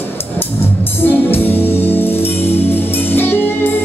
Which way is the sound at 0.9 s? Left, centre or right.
Left.